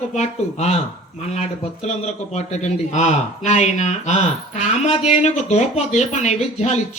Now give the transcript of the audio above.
ఒక పాటు, మనలాంటి భక్తులందరూ ఒక పాటు అటండి. నాయన కామధేనుకు ధూప దీప నైవేద్యాలు ఇచ్చి.